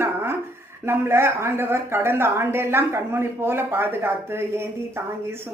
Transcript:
நம்மள ஆண்டவர் கடந்த ஆண்டெல்லாம் கண்மணி போல பாதுகாத்து ஏந்தி தாங்கி.